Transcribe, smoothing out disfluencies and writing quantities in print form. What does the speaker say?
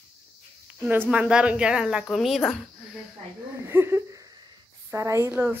Nos mandaron que hagan la comida. El desayuno. Saraí los